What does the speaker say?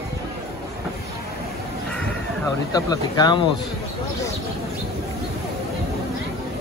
Ahorita platicamos.